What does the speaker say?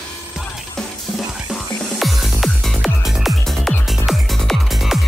(no speech)